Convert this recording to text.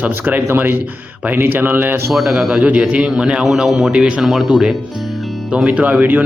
Subscribe તમારી ભાઈની ચેનલને 100% કરજો, જેથી મને આવું નવું મોટિવેશન મળતું રહે. તો મિત્રો, આ વિડીયો.